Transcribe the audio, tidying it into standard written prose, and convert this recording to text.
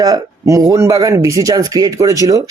মোহনবাগান বেশি chance create করেছিল।